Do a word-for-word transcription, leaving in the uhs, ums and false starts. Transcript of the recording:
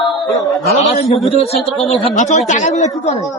ভালো টাকা ইনকাম করে। ছবি তোলার ছেলে তো কমল খান। আচ্ছা, ওই টাকাগুলো কি করে?